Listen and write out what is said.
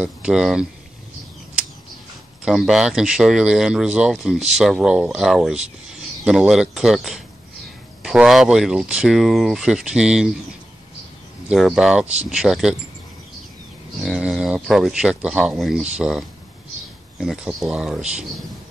But come back and show you the end result in several hours. I'm going to let it cook probably till 2:15 thereabouts and check it. And I'll probably check the hot wings in a couple hours.